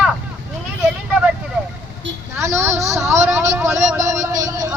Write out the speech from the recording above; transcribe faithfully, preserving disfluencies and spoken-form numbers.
ಈ ನೀರು ಎಲ್ಲಿಂದ ಬರ್ತಿದೆ? ನಾನು ಸಾವಿರ ಅಡಿ ಕೊಳವೆ ಬಾವಿ.